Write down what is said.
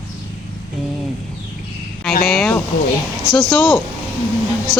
นี่หายแล้ว สู้ๆ